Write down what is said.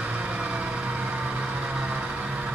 (no speech)